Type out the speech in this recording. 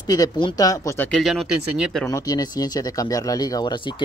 De punta, pues aquel ya no te enseñé, pero no tiene ciencia de cambiar la liga. Ahora sí que